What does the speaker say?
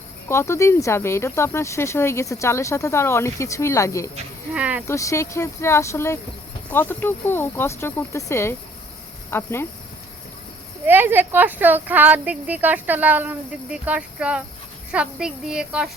কতদিন যাবে? এটা তো আপনার শেষ হয়ে গেছে, চালের সাথে তো আরো অনেক কিছুই লাগে। হ্যাঁ। তো সেক্ষেত্রে আসলে কতটুকু কষ্ট করতেছে আপনি? এই যে কষ্ট, খাওয়ার দিক দিয়ে কষ্ট, লাগানোর দিক দিয়ে কষ্ট, সব দিক দিয়ে কষ্ট।